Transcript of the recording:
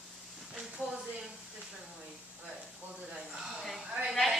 And posing different way, but we'll do that next time. Okay. All right, Ready?